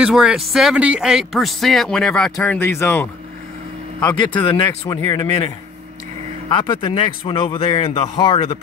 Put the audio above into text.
These were at 78% whenever I turned these on. I'll get to the next one here in a minute. I put the next one over there in the heart of the